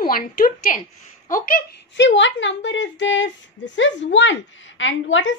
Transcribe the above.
1 to 10. Okay, see what number is this? This is 1. And what is